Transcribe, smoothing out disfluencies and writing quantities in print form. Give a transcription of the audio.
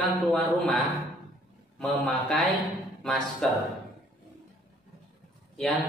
Keluar rumah memakai masker. Yang